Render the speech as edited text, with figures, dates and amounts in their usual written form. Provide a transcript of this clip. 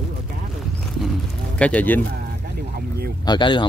Cá Trà Vinh. Cá điêu hồng nhiều. Cá điêu hồng.